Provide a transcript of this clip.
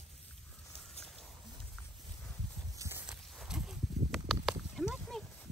Okay, come with me.